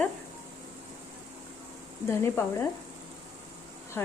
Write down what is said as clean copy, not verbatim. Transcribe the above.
धने पावडर.